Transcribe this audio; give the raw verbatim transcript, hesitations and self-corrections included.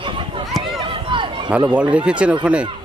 ভালো বল রেখেছেন ওখানে।